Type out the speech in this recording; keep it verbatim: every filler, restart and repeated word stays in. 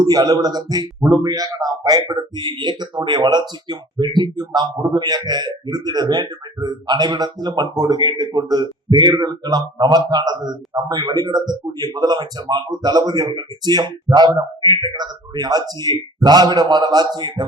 அலுவலகத்தை முழுமையாக நாம் பயன்படுத்தி இயக்கத்தினுடைய வளர்ச்சிக்கும் வெற்றிக்கும் நாம் உறுதுணையாக இருந்திட வேண்டும் என்று அனைவரிடத்திலும் அன்போடு கேட்டுக்கொண்டு, தேர்தல் களம் நமக்கானது. நம்மை வழிநடத்தக்கூடிய முதலமைச்சர் மாண்பு தளபதி அவர்கள் நிச்சயம் திராவிட முன்னேற்ற கழகத்தினுடைய ஆட்சியை, திராவிட மாடல் ஆட்சியை.